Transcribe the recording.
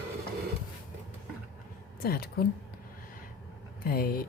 จ้าทุกคน ไก่